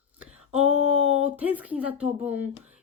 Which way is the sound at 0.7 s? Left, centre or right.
Left.